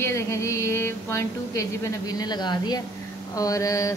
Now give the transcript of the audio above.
ये देखें जी, ये 0.2 kg पे नबील ने लगा दिया और।